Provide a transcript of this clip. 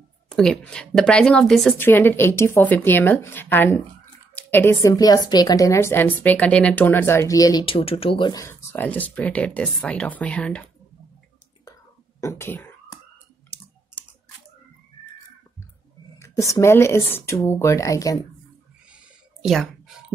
Okay, the pricing of this is 380 for 50 ml, and it is simply a spray containers, and spray container toners are really too, too, too good. So I'll just spray it at this side of my hand. Okay, the smell is too good. I can, yeah.